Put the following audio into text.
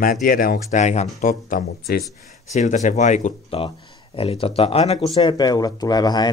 Mä en tiedä, onko tämä ihan totta, mutta siis siltä se vaikuttaa. Eli aina kun CPUlle tulee vähän.